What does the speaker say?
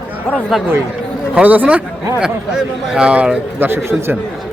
খরচ থাকবেই। খরচ আছে না? আর দর্শক শুনছেন।